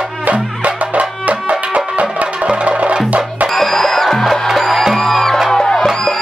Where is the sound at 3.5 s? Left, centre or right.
Centre.